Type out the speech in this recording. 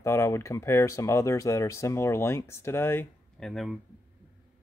Thought I would compare some others that are similar lengths today, and then